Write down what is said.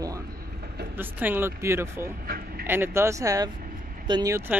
This thing look beautiful, and it does have the new